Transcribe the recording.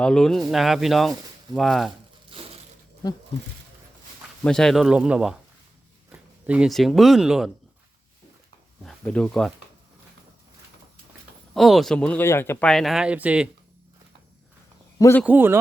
เราลุ้นนะครับพี่น้องว่า ไม่ใช่รถล้มหรอบ่ ได้ยินเสียงบื้นโลด ไปดูก่อน โอ้ สมุนก็อยากจะไปนะฮะ FC เมื่อสักครู่เนาะ